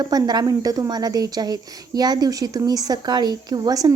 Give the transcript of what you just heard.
15 मिनटं तुम्हाला द्यायचे आहेत. या दिवशी तुम्ही सकाळी किंवा